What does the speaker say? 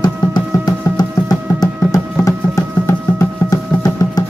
(no speech)